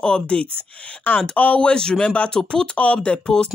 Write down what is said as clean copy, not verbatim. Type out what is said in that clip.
Updates. And always remember to put up the post.